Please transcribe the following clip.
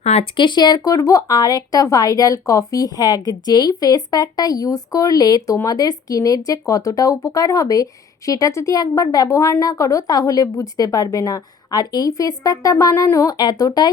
আজকে শেয়ার করব আর একটা viral coffee hack, যেই ফেস প্যাকটা ইউজ করলে তোমাদের স্কিনের যে কতটা উপকার হবে সেটা যদি একবার ব্যবহার না করো তাহলে বুঝতে পারবে না। আর এই ফেস প্যাকটা বানানো এতটাই